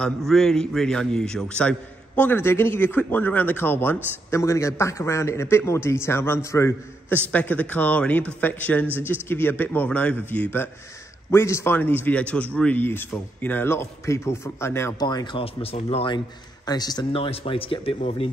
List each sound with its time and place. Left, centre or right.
0.0 s a man's voice: centre; by 18.3 s left